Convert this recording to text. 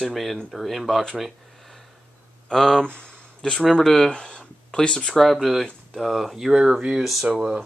Send me or inbox me. Just remember to please subscribe to UA Reviews so